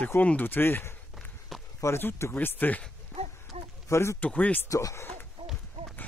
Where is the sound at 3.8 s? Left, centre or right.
Left.